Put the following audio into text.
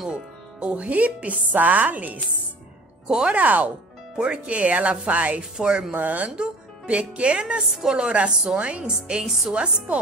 O Rhipsalis coral, porque ela vai formando pequenas colorações em suas